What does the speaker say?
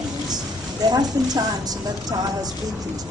There have been times when that tie has weakened.